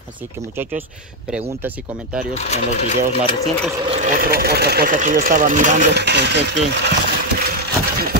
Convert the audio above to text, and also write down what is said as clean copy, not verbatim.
Así que, muchachos, preguntas y comentarios en los videos más recientes. Otra cosa que yo estaba mirando es de que